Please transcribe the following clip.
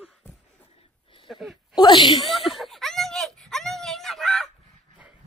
โอ้ย อันนึงอีก อันนึงอีกนะคะ